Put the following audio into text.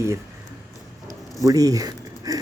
บุหรี่